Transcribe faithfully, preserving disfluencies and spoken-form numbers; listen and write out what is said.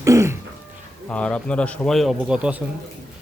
আর আপনারা সবাই অবগত আছেন।